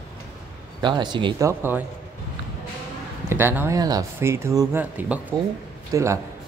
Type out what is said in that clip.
Đó là suy nghĩ tốt thôi. Người ta nói là phi thương thì bất phú, tức là.